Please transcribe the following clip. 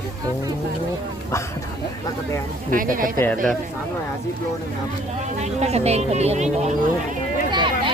โอ้ ตั๊กแตน มีตั๊กแตนนะ 350 โลนึงครับ ตั๊กแตนเขาเลี้ยงบ่